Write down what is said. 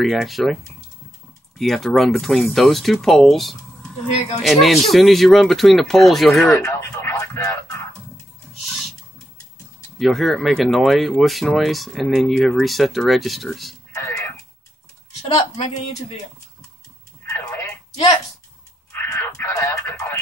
Actually. You have to run between those two poles, and then as soon as you run between the poles, you'll hear it. You'll hear it make a noise, whoosh noise, and then you have reset the registers. Shut up! I'm making a YouTube video. Yes.